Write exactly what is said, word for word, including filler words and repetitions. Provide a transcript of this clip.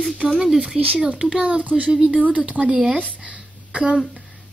Vous permet de tricher dans tout plein d'autres jeux vidéo de trois D S, comme